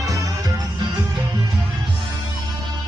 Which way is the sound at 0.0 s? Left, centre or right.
Right.